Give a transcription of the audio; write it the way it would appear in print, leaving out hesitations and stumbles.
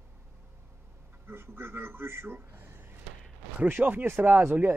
Насколько я знаю, Хрущев. Хрущев не сразу.